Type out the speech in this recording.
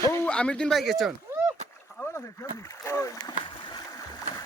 ও আমিরুদ্দিন ভাই গেছইন।